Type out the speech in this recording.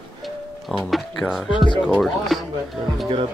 Oh my gosh, it's gorgeous.